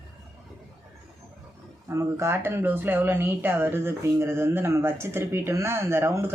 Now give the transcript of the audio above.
நமக்கு காட்டன் ப்ளவுஸில் எவ்வளோ நீட்டாக வருது அப்படிங்கிறது வந்து நம்ம வச்சு திருப்பிட்டோம்னா அந்த ரவுண்டு.